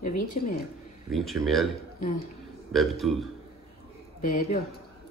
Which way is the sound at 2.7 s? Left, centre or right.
Centre.